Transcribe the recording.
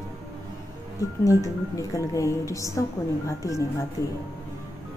कितनी दूर निकल गई रिश्तों को निभाते निभाते।